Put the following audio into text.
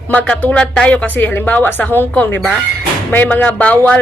Magkatulad tayo kasi halimbawa sa Hong Kong, di ba? May mga bawal.